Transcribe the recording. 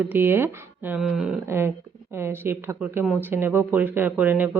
দিয়ে শিব ঠাকুরকে মুছে নেব, পরিষ্কার করে নেব।